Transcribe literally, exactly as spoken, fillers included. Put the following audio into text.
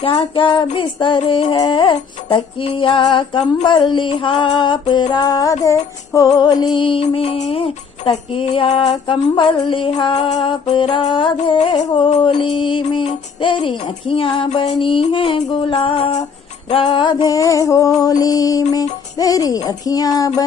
क्या क्या बिस्तर है, तकिया कंबल लिहाप राधे होली में, तकिया कंबल लिहाप राधे होली में। तेरी अखियां बनी है गुलाब राधे होली में, तेरी अखियां।